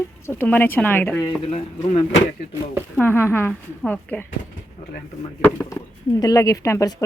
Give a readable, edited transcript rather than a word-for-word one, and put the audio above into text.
So ತುಂಬಾ ಚೆನ್ನಾಗಿದೆ. ಇದೆಲ್ಲ room hamper actually ತುಂಬ ಹೋಗುತ್ತೆ. ಹಾಂ ಹಾಂ ಹಾಂ ಓಕೆ. ಅವರೆಲ್ಲ ಹ್ಯಾಂಪರ್ ಮಾಡಿ ಗಿಫ್ಟಿಂಗ್ ಕೊಡ್ಬೋದು. ಇದೆಲ್ಲ ಗಿಫ್ಟ್ ಹ್ಯಾಂಪರ್ಸ್ಗಳು.